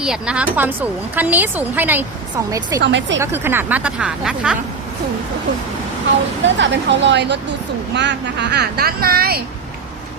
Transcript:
อียดนะคะ ความสูง คันนี้สูงภายใน2เมตร10 2เมตร10 ก็คือขนาดมาตรฐานนะคะ สูงสูงเพลาเนื่องจากเป็นเพลาลอยรถดูสูงมากนะคะ ด้านใน